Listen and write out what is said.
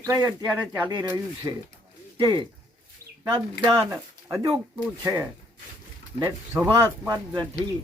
કંઈ અત્યારે ચાલી રહ્યું છે તે તદ્દન અજુગતું છે ને શોભાસ્પદ નથી.